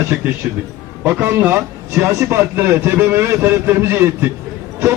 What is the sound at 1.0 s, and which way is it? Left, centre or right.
Speech, right.